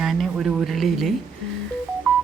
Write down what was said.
ഞാൻ ഒരു ഉരുളിയിൽ.